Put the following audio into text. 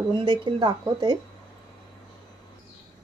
करून देखील दाखवते.